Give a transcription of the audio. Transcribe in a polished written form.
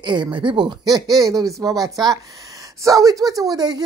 My people, hey, no be small matter. So with what we dey.